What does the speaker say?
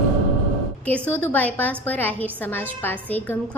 Keshod bypass પર આહિર સમાજ પાસે ગમખ્વાર.